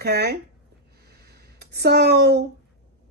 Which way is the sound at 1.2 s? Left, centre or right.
Right.